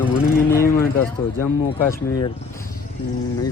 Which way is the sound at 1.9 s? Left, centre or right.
Centre.